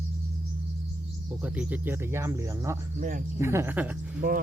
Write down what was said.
ปกติจะเจอแต่ย่ามเหลืองเนาะ แม่น บ่